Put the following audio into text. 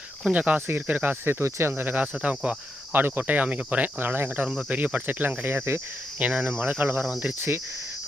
கொஞ்சம் காசு இருக்கிற காசு சேர்த்து வச்சு அந்த காசை தான் ஆடு கொட்டையை அமைக்க போகிறேன். அதனால் என்கிட்ட ரொம்ப பெரிய பட்ஜெட்லாம் கிடையாது. ஏன்னா இந்த மழைக்காலம் வேறு வந்துருச்சு.